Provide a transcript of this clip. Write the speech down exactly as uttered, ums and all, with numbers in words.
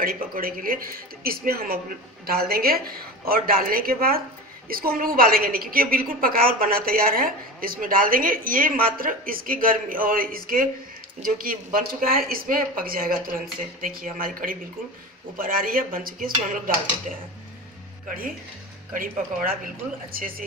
कढ़ी पकौड़े के लिए। तो इसमें हम अब डाल देंगे और डालने के बाद इसको हम लोग उबालेंगे नहीं, क्योंकि ये बिल्कुल पका और बना तैयार है। इसमें डाल देंगे, ये मात्र इसकी गर्मी और इसके जो कि बन चुका है इसमें पक जाएगा तुरंत से। देखिए हमारी कढ़ी बिल्कुल ऊपर आ रही है, बन चुकी है। इसमें हम लोग डाल देते हैं कढ़ी। कढ़ी पकौड़ा बिल्कुल अच्छे से।